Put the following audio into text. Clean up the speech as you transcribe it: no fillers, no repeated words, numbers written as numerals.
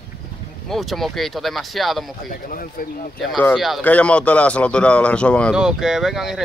Mucho mosquito, demasiado mosquito. Demasiado. ¿Qué llamado usted le hace a la autoridad que le resuelvan esto? No, que vengan y